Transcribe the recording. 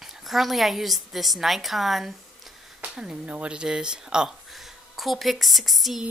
Currently I use this Nikon, I don't even know what it is. Oh, Coolpix 60